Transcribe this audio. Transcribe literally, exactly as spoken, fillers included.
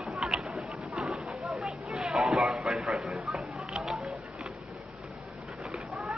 All dogs play friendly.